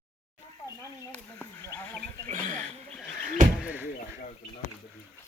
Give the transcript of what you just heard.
નાની નાની બધી. આવડા મોટા. આગળ છે, આગળ નાની બધી.